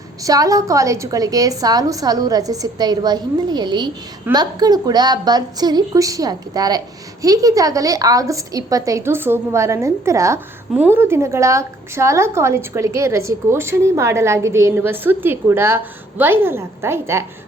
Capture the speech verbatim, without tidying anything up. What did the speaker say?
ಶಾಲಾ ಕಾಲೇಜುಗಳಿಗೆ ಸಾಲು ಸಾಲು ರಜೆ ಸಿಗ್ತಾ ಇರುವ ಹಿನ್ನೆಲೆಯಲ್ಲಿ ಮಕ್ಕಳು ಕೂಡ ಭರ್ಜರಿ ಖುಷಿಯಾಗಿದ್ದಾರೆ. ಹೀಗಿದ್ದಾಗಲೇ ಆಗಸ್ಟ್ ಇಪ್ಪತ್ತೈದು ಸೋಮವಾರ ನಂತರ ಮೂರು ದಿನಗಳ ಶಾಲಾ ಕಾಲೇಜುಗಳಿಗೆ ರಜೆ ಘೋಷಣೆ ಮಾಡಲಾಗಿದೆ ಎನ್ನುವ ಸುದ್ದಿ ಕೂಡ ವೈರಲ್ ಆಗ್ತಾ ಇದೆ.